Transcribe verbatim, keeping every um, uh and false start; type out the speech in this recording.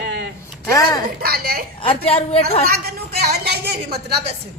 हाँ। और चार बैठा। आगे नु कह ले ये भी मतलब बस।